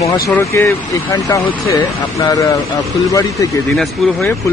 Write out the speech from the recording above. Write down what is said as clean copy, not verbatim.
মহাসড়কে এখানটা হচ্ছে আপনার ফুলবাড়ি থেকে দিনাজপুর হয়ে।